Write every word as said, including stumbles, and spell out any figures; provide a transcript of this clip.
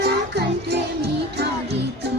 कंठे मीठा गीत।